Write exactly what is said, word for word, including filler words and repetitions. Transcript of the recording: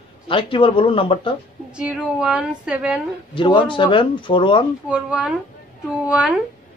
আরেকটি বার বলুন নাম্বারটা। Zero one seven zero one seven four one four one two one.